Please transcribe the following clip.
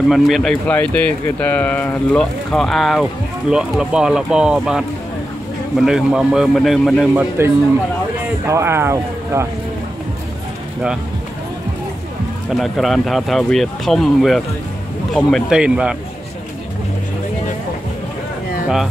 มันមានអីប្លែកទេគឺថាលក់ខោអាវលក់របស់របរបាទមនុស្សមកមើលមនុស្សមកទិញខោអាវបាទណាកណ្ដាក្រានថាវាធំមែនទែនបាទ។ បាទ។